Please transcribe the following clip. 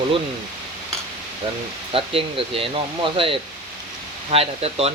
รุ่น กันตัดเก่งก็สิให้น้องมอไซค์ ถ่ายตั้งแต่ตอน